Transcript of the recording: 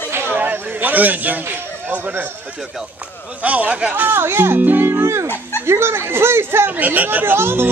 Go ahead, Jimmy. Hotel California. Oh, I got. Oh yeah, Roo. You're gonna please tell me you're gonna do all the.